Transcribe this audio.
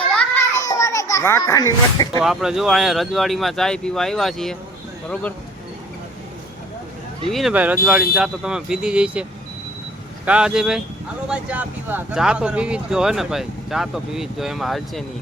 વાંકાની. તો આપણે જો અહીંયા રજવાડીમાં ચાય પીવા આવ્યા છીએ, બરોબર? પીવી ને ભાઈ રજવાડીની ચા તો તમે પીધી જઈ છે કા અજયભાઈ? હાલો ભાઈ, ચા પીવા. ચા તો પીવી જ જો હે ને ભાઈ, ચા તો પીવી જ જો, એમાં હાલશે નહીં.